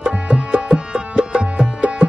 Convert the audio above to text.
(no speech)